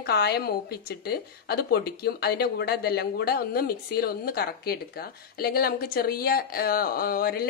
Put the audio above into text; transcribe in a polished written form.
കായം മൂപ്പിച്ചിട്ട് അത് പൊടിക്കും. അതിന്റെ കൂടെ ഇതെല്ലാം കൂടെ ഒന്ന് മിക്സിയിൽ ഒന്ന് കറക്കിയെടുക്കുക. അല്ലെങ്കിൽ നമുക്ക് ചെറിയ ഉരൽ.